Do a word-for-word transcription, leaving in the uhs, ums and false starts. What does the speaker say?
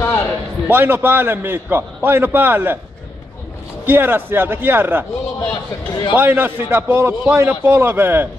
Paino päälle, Miikka, paino päälle. Kierrä sieltä, kierrä. Paina sitä, pol- paina polvee.